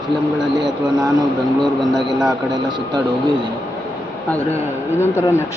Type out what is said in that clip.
ಫಿಲಂಗಳಲ್ಲಿ ಅಥವಾ ನಾನು ಬೆಂಗಳೂರು ಬಂದಾಗೆಲ್ಲ ಆ ಕಡೆ ಎಲ್ಲ ಸುತ್ತಾಡಿ ಹೋಗಿದ್ದೀನಿ. ಆದರೆ ಇದೊಂಥರ ನೆಕ್ಸ್ಟ್.